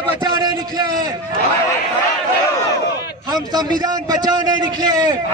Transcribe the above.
बचाने निकले हैं, हम संविधान बचाने निकले हैं।